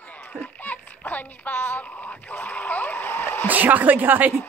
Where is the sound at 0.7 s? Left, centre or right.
Left.